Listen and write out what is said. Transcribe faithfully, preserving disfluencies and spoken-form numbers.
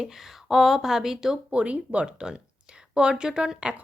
অভাবিত পরিবর্তন। পর্যটন এখন।